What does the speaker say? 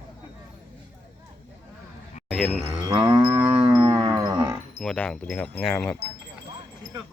เห็น งัวด่างตัวนี้ครับ งามครับ